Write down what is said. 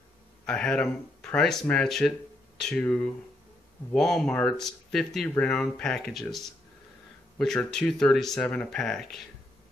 I had them price match it to Walmart's 50 round packages, which are $2.37 a pack.